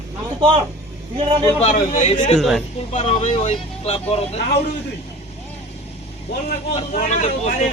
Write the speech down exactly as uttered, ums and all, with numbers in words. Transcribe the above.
School পার হইবে, এইদিকে তো স্কুল পার হবে ওই ক্লাব বড়তে। আর পুরোনো যে পোস্ট।